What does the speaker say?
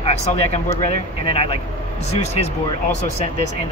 Sulliek on board rather, and then I like Zeused his board, also sent this and